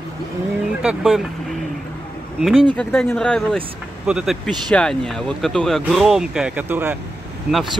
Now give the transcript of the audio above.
Как бы мне никогда не нравилось вот это пищание, вот которое громкое, которое на всю.